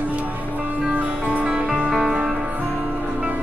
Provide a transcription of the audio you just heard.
(no speech)